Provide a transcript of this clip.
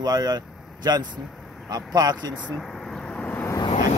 Warrior Johnson and Parkinson and